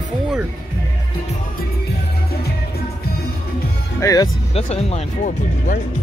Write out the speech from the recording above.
Four. Hey, that's an inline four, right?